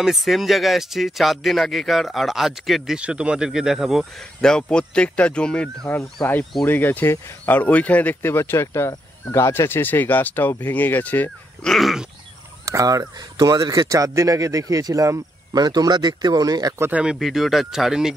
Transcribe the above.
আমি সেম জায়গায় এসেছি 4 দিন আগেকার, আর আজকের দৃশ্য তোমাদেরকে দেখাবো। দেখো প্রত্যেকটা জমির ধান প্রায় পড়ে গেছে, আর ওইখানে দেখতে পাচ্ছ একটা গাছ আছে, সেই গাছটাও ভেঙে গেছে। আর তোমাদেরকে 4 দিন আগে দেখিয়েছিলাম, মানে তোমরা দেখতে পাওনি, এক কথায় আমি ভিডিওটা ছাড়িনি।